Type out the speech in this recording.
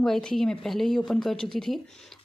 मंगवाई थी, ये मैं पहले ही ओपन कर चुकी थी।